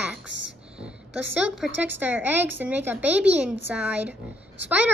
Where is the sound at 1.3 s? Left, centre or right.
Centre.